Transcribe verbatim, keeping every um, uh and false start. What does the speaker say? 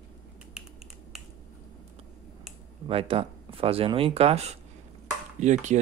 Vai tá fazendo o encaixe. E aqui